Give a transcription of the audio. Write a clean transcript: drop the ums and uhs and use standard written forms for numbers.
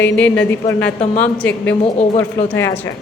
લઈને નદી પરના તમામ ચેકડેમો ઓવરફ્લો થયા છે.